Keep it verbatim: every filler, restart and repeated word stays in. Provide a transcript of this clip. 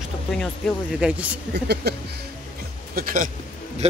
Что кто не успел, выдвигайтесь. Пока.